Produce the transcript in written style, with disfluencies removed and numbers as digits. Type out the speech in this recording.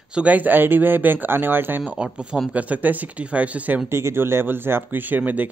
So guys, IDBI bank आने वाले time में आउट परफॉर्म कर सकता है। 65 से 70 के जो लेवल्स है आपको इस शेयर में।